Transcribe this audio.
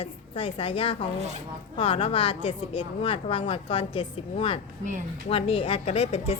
ใส่สายยาของพ่อละว่า71งวดเพราะว่างวดก่อน70งวด แม่น งวดนี้แอดก็ได้เป็น